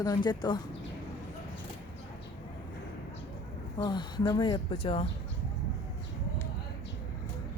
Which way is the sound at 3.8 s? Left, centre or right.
Centre.